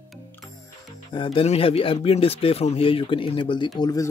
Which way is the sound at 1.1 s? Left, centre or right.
Left.